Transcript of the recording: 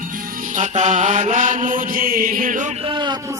आता आला नुजी विडू कापूस.